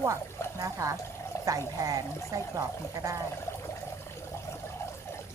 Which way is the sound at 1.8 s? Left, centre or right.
Right.